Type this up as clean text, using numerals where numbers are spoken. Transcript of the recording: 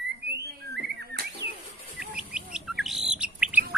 അപ്പോൾ ഇത് എൻജോയ്.